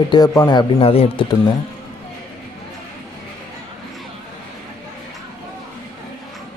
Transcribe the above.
எட்டி வைப்பானே அப்படின்னு அதையும் எடுத்துகிட்டு இருந்தேன்.